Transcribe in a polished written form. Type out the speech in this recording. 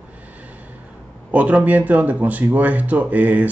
Otro ambiente donde consigo esto es